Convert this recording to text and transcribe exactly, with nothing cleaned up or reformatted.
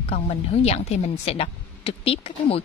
Còn mình hướng dẫn thì mình sẽ đặt trực tiếp các cái mũi.